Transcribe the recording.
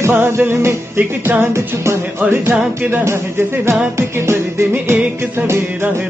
बादल में एक चांद छुपा है और झांक रहा है, जैसे रात के पर्दे में एक सवेरा है।